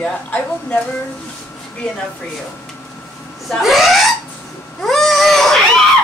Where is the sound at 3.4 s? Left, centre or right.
Centre.